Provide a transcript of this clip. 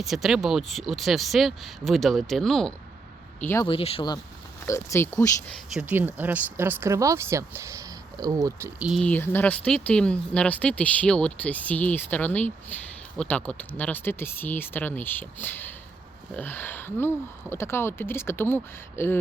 Треба оце все видалити. Ну, я вирішила цей кущ, щоб він розкривався, от, і наростити ще от з цієї сторони, отак от, наростити з цієї сторони ще. Ну, отака от підрізка. Тому.